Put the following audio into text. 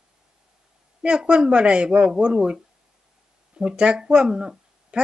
แนวคนบ่ได้เว้าบ่รู้จักความเนาะ